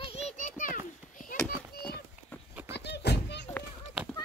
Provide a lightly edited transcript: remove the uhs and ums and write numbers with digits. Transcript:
Idę tam. Ja będę.